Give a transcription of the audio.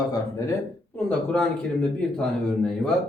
Harfleri. Bunun da Kur'an-ı Kerim'de bir tane örneği var.